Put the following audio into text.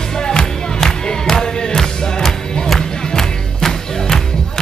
Ik kan het zijn.